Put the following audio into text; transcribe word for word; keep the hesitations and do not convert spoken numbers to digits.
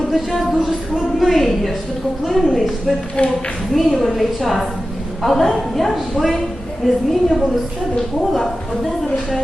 Водночас дуже складний, швидкоплинний, швидко змінювальний час. Але як би не змінювалося все довкола, одне залишається.